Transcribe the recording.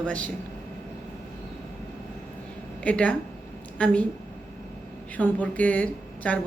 ভালোবাসে। এটা আমি সম্পর্কের 4।